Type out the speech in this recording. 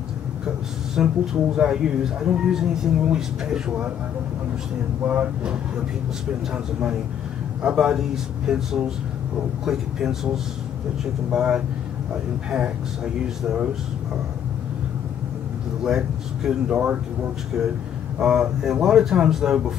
Simple tools I use. I don't use anything really special. I don't understand why, you know, people spend tons of money. I buy these pencils, little Clikit pencils that you can buy in packs. I use those. The lead's good and dark. It works good. A lot of times though,